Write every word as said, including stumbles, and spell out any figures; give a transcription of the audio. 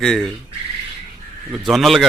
జొన్నలు.